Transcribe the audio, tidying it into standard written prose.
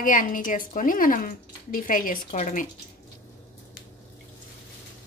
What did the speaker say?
అలాగే అన్నీ చేసుకొని మనం డీప్ ఫ్రై చేసుకోవడమే.